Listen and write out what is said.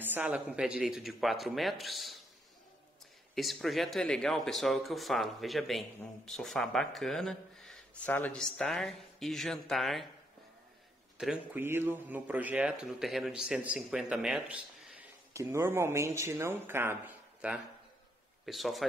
Sala com pé direito de 4 metros. Esse projeto é legal, pessoal, é o que eu falo. Veja bem, um sofá bacana, sala de estar e jantar tranquilo no projeto, no terreno de 150 metros, que normalmente não cabe, tá? O pessoal faz